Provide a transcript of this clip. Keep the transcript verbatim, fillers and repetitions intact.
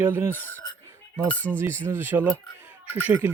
Geldiniz. Nasılsınız? İyisiniz inşallah. Şu şekilde.